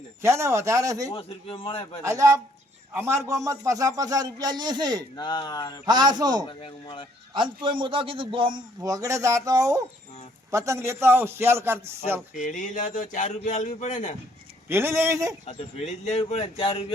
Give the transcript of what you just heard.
છે ને વધારે છે. 5 રૂપિયા મળે પછી. અલ્યા, અમાર ગામમાં 50-50 રૂપિયા લે છે. ના રે, હા, શું? પતંગ મળે. અને તોય હું તો કીધું ગોમ વગડે જાતો આવું, પતંગ લેતો આવું, સેલ કર સેલ. પેઢી લે તો 4 રૂપિયા આલવી પડે ને. પેલી લેવી છે? હા, તો પેઢી જ લેવી પડે ને, 4 રૂપિયા.